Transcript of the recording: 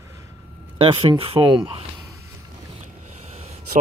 Effing foam. So